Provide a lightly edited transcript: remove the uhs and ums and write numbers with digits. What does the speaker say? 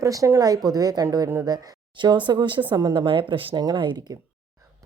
പ്രശ്നങ്ങളായി പൊതുവെ കണ്ടുവരുന്നത് ശ്വാസകോശ സംബന്ധമായ പ്രശ്നങ്ങളായിരിക്കും.